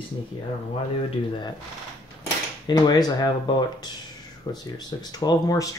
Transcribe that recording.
Sneaky. I don't know why they would do that. Anyways, I have about, what's here, 6, 12 more